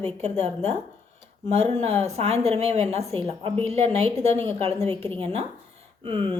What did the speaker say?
வைக்கிறதா இருந்தால் மறுநாள் சாயந்தரமே வேணால் செய்யலாம். அப்படி இல்லை நைட்டு தான் நீங்கள் கலந்து வைக்கிறீங்கன்னா.